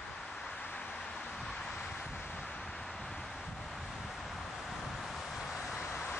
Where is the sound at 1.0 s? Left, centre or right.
Centre.